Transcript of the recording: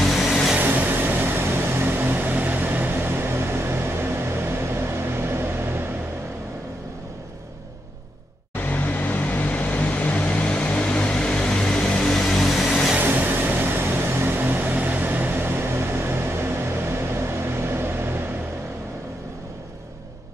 (no speech)